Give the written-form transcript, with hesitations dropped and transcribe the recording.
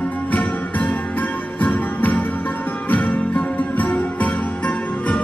(no speech)